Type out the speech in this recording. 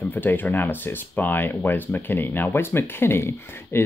For Data Analysis by Wes McKinney. Now, Wes McKinney is